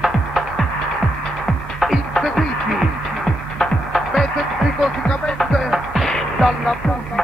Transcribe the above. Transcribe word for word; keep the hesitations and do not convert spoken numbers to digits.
Inseguiti metempsicosicamente dalla musica.